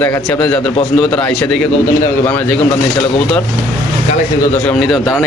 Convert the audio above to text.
দেখাচ্ছি আপনাদের, যাদের পছন্দ হবে তারা আইসা দেখে কবুতর নিতে হবে। বাংলাদেশ যে কোনো প্রান্তে ইনশাআল্লাহ কবুতর কালেকশন করে দর্শক নিতে পারেন। তারা।